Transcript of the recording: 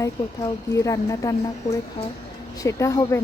কোথাও গিয়ে রান্না টান্না করে খাওয়া, সেটা হবে।